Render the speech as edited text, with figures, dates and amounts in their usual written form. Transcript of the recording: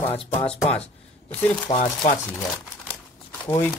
5 5 5, तो सिर्फ 5 5 ही है, कोई।